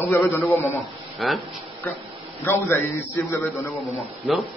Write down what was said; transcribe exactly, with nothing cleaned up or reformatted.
Vous avez donné votre maman. Hein? Quand, quand vous avez initié, vous avez donné votre maman. Non.